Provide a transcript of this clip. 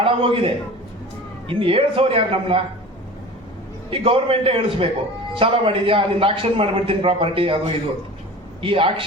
ಹಾಳಾಗೋಗಿದೆ. ಇನ್ನು ಏಳ್ಸೋರು ಯಾರು ನಮ್ಮನ್ನ? ಈ ಗೌರ್ಮೆಂಟೇ ಏಳಿಸ್ಬೇಕು. ಸಾಲ ಮಾಡಿದ್ಯಾ, ನಿಂದು ಆಕ್ಷನ್ ಮಾಡಿಬಿಡ್ತೀನಿ ಪ್ರಾಪರ್ಟಿ, ಅದು ಇದು ಅಂತ. ಈ ಆಕ್ಷನ್.